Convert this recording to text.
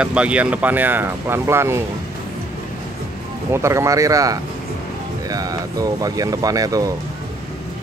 Bagian depannya pelan-pelan muter kemari, Ra. Ya, tuh bagian depannya tuh.